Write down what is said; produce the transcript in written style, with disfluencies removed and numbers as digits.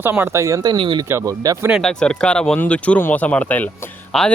ಮಾಡ್ತಾ ಇದೆಯಾ ಅಂತ ನೀವು ಇಲ್ಲಿ ಕೇಳ್ಬೋದು. ಡೆಫಿನೆಟ್ ಆಗಿ ಸರ್ಕಾರ ಒಂದು ಚೂರು ಮೋಸ ಮಾಡ್ತಾ ಇಲ್ಲ. ಆದರೆ.